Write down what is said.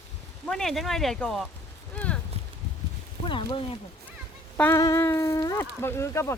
เมื่อเนี่ยจังไรเด็ดก็ออก คุณหาเบิ่งไงผม ป้าด บักอื้อกับบัก